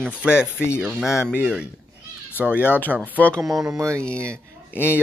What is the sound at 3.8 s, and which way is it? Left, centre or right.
Speech, centre.